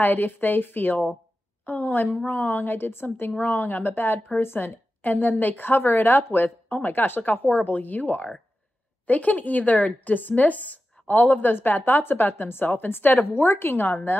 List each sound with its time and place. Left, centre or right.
0.0 s a woman's voice: left
13.3 s a woman's voice: left